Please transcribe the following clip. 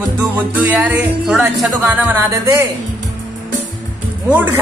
बुद्धू बुद्धू यार, ये थोड़ा अच्छा तो गाना बना देते, मूड।